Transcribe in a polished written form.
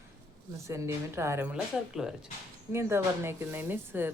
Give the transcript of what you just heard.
Centimetre ആരമുള്ള circle വരച്ചു. ഇനി എന്താ പറഞ്ഞേക്കുന്നത്? ഇനി?